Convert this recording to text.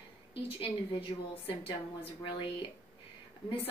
Each individual symptom was really